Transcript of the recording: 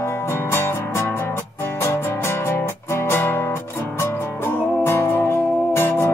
(no speech)